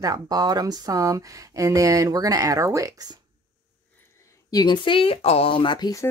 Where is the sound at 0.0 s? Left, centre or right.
Right.